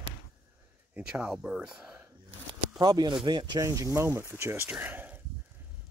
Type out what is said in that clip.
In childbirth. Probably an event-changing moment for Chester.